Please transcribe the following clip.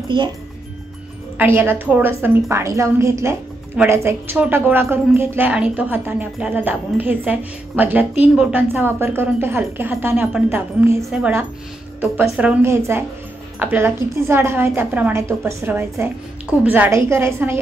आहे आणि याला थोडंसं मी पाणी लावून घेतलंय. वड्याचा एक छोटा गोळा करून घेतलाय आणि तो हाताने आपल्याला दाबून घ्यायचा आहे. मधल्या 3 बोटांचा वापर करून ते हलक्या हाताने आपण दाबून घ्यायचा आहे. वडा तो पसरवून घ्यायचा आहे. आपल्याला किती जाड हवा आहे त्याप्रमाणे तो पसरवायचा आहे. खूप जाडही करायचा नाही.